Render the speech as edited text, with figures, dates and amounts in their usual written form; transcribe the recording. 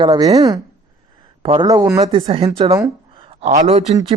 గలవే? పరుల ఉన్నతి సహించడం, ఆలోచించి.